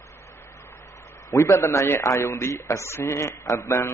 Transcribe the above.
ဝိပဿနာရဲ့အာယုံသည် အဆင်းအသံ။